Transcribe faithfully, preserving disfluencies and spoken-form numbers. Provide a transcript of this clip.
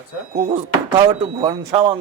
কোথাও একটু ঘন সামান।